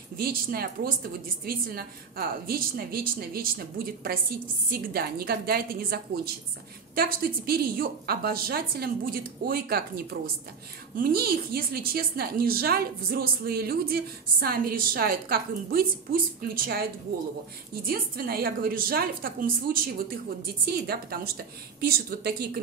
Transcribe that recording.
Вечная, просто вот действительно вечно, вечно, вечно будет просить всегда, никогда это не закончится. Так что теперь ее обожателям будет ой как непросто. Мне их, если честно, не жаль, взрослые люди сами решают, как им быть, пусть включают голову. Единственное, я говорю, жаль в таком случае вот их вот детей, да, потому что пишут вот такие